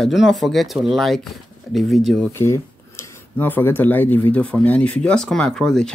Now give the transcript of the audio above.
Do not forget to like the video, okay? Do not forget to like the video for me. And if you just come across the